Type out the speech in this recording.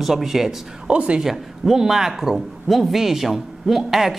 Dos objetos. Ou seja, one macro, one vision, one action.